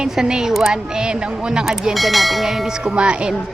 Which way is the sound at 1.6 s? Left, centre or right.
Centre.